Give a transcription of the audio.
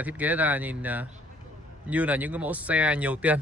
Thiết kế ra nhìn như là những cái mẫu xe nhiều tiền.